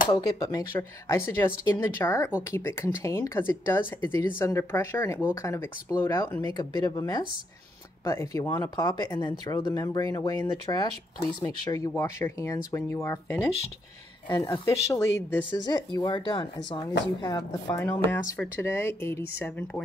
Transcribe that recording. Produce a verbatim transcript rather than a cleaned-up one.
Poke it, but make sure, I suggest in the jar, it will keep it contained because it does, it is under pressure and it will kind of explode out and make a bit of a mess. But if you want to pop it and then throw the membrane away in the trash, please make sure you wash your hands when you are finished. And officially, this is it. You are done. As long as you have the final mass for today, eighty-seven point